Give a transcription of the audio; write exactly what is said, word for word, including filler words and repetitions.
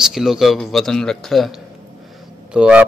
Kilo का वज़न रखा है तो आप।